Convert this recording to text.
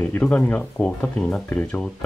色紙がこう縦になっている状態。